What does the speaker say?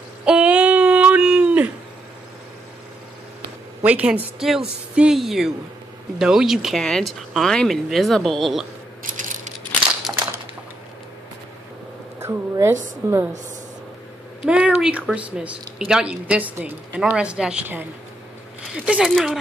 On! We can still see you. No, you can't. I'm invisible. Christmas. Merry Christmas. We got you this thing, an RS-10. This is not